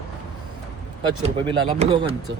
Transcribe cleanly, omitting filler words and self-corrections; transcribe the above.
700 रुपये बिल आला आमच्या दोघांचं.